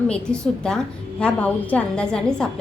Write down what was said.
मेथीसुद्धा ह्या बाऊलच्या अंदाजानेच.